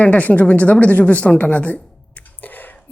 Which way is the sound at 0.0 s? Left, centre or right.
Left.